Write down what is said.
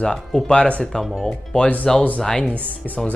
Usar o paracetamol, pode usar os AINES, que são os